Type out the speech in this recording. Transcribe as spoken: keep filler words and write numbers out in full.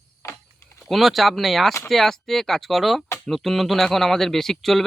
কোনো চাপ নেই, আস্তে আস্তে কাজ করো। নতুন নতুন এখন আমাদের বেসিক চলবে।